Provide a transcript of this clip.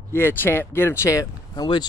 Yeah, champ. Get him, champ. I'm with